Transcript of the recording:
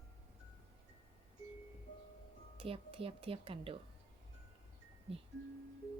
เทียบกันดู นี่